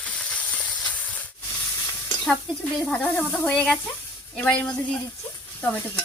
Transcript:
সব কিছু বেশ ভাজা ভাজা মতো হয়ে গেছে। এবার এর মধ্যে দিয়ে দিচ্ছি টমেটো কুচি।